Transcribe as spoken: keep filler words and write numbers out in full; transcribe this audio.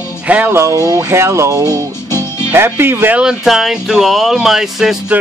Hello, hello. Happy Valentine to all my sisters.